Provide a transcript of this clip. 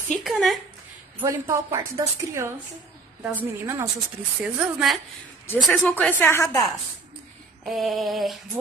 Fica, né? Vou limpar o quarto das crianças, das meninas, nossas princesas, né? Vocês vão conhecer a Hadassa. Vou.